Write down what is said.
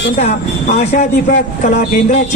ಅಂತ ಆಶಾದೀಪ ಕಲಾ ಕೇಂದ್ರ.